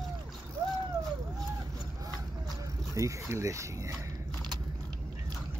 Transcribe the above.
Híjole, chinga.